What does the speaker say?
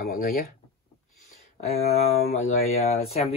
Mọi người nhé. Mọi người xem.